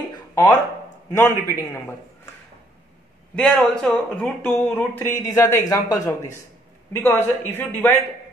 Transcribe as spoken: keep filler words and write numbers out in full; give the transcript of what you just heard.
Or non-repeating number. They are also root two, root three, these are the examples of this. Because if you divide